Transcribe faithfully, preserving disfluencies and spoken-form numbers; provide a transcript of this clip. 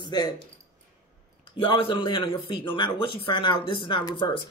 That you're always gonna land on your feet, no matter what you find out. This is not reversed.